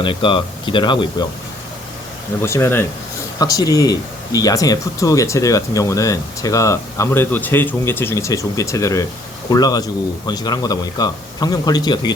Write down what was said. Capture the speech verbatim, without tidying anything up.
않을까 기대를 하고 있고요. 보시면은 확실히 이 야생 에프투 개체들 같은 경우는 제가 아무래도 제일 좋은 개체 중에 제일 좋은 개체들을 골라가지고 번식을 한 거다 보니까 평균 퀄리티가 되게